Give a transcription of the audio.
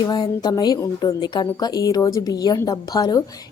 శక్తివంతమై ఉంటుంది. కనుక ఈరోజు బియ్యం డబ్బాలు.